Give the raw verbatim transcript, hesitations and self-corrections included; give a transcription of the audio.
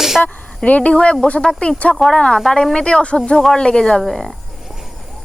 Ready হয়ে বসে থাকতে ইচ্ছা করে না, তার এমনিতেই অসহ্যকর লেগে যাবে।